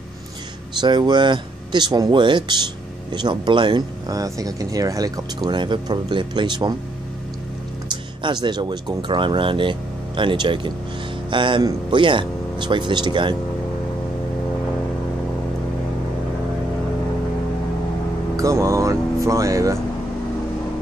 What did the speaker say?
So this one works. It's not blown. I think I can hear a helicopter coming over, probably a police one. As there's always gun crime around here. Only joking. But yeah, let's wait for this to go. Come on, fly over.